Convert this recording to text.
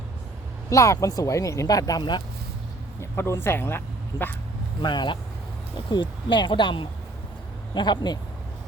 รากมันสวยนี่เห็นป่ะดำแล้ว เนี่ยพอโดนแสงแล้วเห็นป่ะมาแล้ว ก็คือแม่เขาดำ นะครับนี่